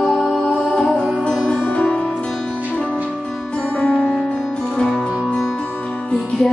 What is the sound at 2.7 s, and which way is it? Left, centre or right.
Music, left.